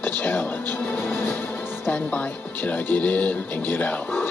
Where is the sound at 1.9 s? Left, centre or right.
Left.